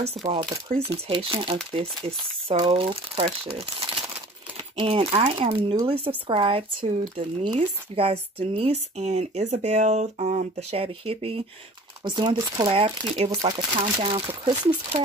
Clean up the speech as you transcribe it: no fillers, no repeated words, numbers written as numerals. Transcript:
First of all, the presentation of this is so precious. And I am newly subscribed to Denise. You guys, Denise and Isabel, the Shabby Hippie, was doing this collab. It was like a countdown for Christmas.